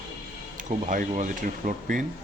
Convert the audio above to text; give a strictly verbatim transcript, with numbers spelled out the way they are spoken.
খুব হাই কোয়ালিটির float pin.